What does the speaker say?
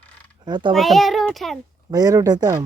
হ্যাঁ, তো আবার ভাইয়ের উঠান। ভাইয়ের উঠাইতাম।